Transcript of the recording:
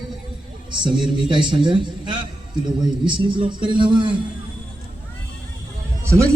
समीर, मी काय सांगा? हा. तुला वहिनीसनी ब्लॉक करेल हवा, समजलं?